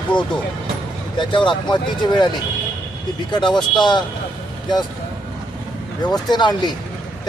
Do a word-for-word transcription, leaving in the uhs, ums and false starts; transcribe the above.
पुरवतो, त्याच्यावर आत्महत्येची वेळ आली. ती बिकट अवस्था ज्या व्यवस्थेनं आणली.